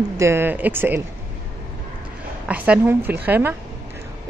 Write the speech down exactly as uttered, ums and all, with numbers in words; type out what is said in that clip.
XL، احسنهم في الخامة.